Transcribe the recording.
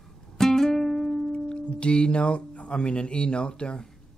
D note, I mean an E note there.